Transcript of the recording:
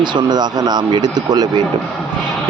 சொன்னதாக நாம் எடுத்துக்கொள்ள வேண்டும்.